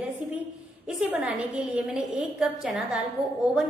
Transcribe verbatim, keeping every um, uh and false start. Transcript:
Recipe. इसे बनाने के लिए मैंने एक कप चना दाल को ओवर।